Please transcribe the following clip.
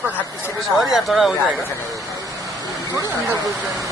Sorry यार, थोड़ा हो जाएगा।